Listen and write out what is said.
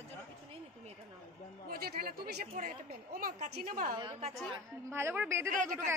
কিছু নেই, তুমি এটা নাও। ঠেলা তুমি সে পরে এটা পেন। ও মা, কাচি নেবা? ওই কাচি। ভালো করে বেঁধে দাও দুটোকে।